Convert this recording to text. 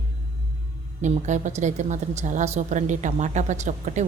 నిమ్మకాయ పచ్చడి అయితే మాత్రం చాలా సూపర్ అండి. టమాటా పచ్చడి ఒక్కటే.